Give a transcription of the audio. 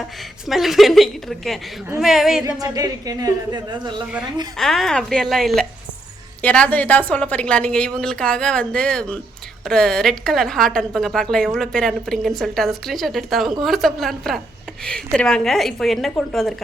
Smile பண்ணிக்கிட்டு இருக்கேன். உண்மையாகவே இந்த மாதிரி இருக்கேன்னு யாராவது ஏதாவது சொல்ல போகிறாங்க. அப்படியெல்லாம் இல்லை. யாராவது ஏதாவது சொல்ல போகிறீங்களா நீங்கள்? இவங்களுக்காக வந்து ஒரு red colour heart அனுப்புங்க பார்க்கலாம், எவ்வளோ பேர் அனுப்புறீங்கன்னு சொல்லிட்டு அதை ஸ்க்ரீன்ஷாட் எடுத்து அவங்க வாட்ஸ்அப்பில் அனுப்புகிறாங்க. சரி வாங்க, இப்போ என்ன கொண்டு வந்திருக்காங்க.